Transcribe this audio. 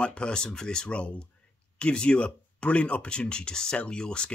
Right person for this role gives you a brilliant opportunity to sell your skills.